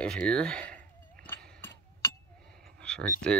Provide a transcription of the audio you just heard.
Here. It's right there.